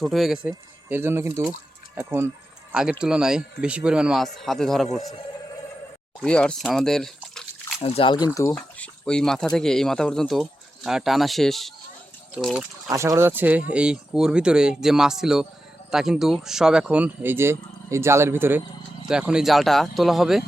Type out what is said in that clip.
ছোট হয়ে গেছে, এর জন্য কিন্তু এখন আগের তুলনায় বেশি পরিমাণ মাছ হাতে ধরা পড়ছে। ভিউয়ার্স, আমাদের জাল কিন্তু ওই মাথা থেকে এই মাথা পর্যন্ত টানা শেষ। তো আশা করা যাচ্ছে এই কুয়োর ভিতরে যে মাছ ছিল তা কিন্তু সব এখন এই যে এই জালের ভিতরে। তো এখন এই জালটা তোলা হবে।